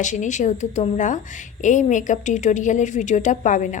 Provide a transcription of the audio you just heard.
আসেনি, সেহেতু তোমরা এই মেকআপ টিউটোরিয়ালের ভিডিওটা পাবে না।